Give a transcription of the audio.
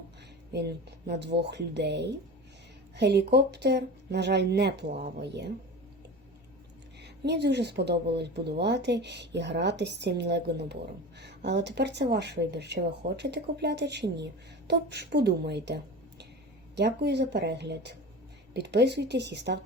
Він на двох людей. Гелікоптер, на жаль, не плаває. Мені дуже сподобалось будувати і грати з цим лего набором. Але тепер це ваш вибір, чи ви хочете купляти, чи ні. Тож подумайте. Дякую за перегляд. Підписуйтесь і ставте.